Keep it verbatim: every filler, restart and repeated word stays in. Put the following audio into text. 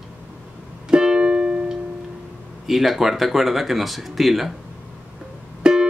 Y la cuarta cuerda que no se estila.